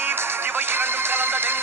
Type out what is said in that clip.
இவை இரண்டும் கலந்ததெங்கும்.